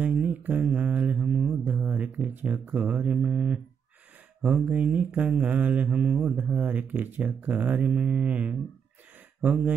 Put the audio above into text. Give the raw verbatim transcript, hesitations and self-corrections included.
गईनी कंगाल हम उधार के चक्कर में, हो गईनी कंगाल हम उधार के चक्कर में, हो गई।